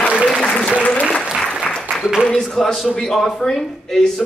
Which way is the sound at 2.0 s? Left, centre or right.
Centre.